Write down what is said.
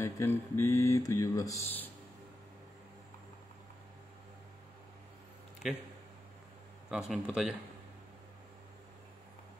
Naikin di 17. Oke, langsung input aja.